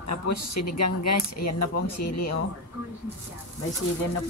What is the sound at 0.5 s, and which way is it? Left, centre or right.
Speech, left.